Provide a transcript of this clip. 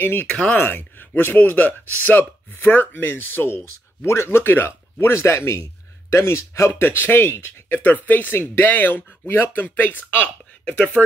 Any kind. We're supposed to subvert men's souls. Look it up. What does that mean? That means help to change. If they're facing down, we help them face up. If they're